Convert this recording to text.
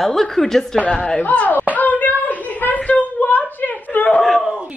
Look who just arrived. Oh, oh no, he has to watch it. No.